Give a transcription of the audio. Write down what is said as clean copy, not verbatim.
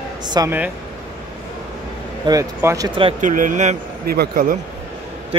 Same. Evet, bahçe traktörlerine bir bakalım.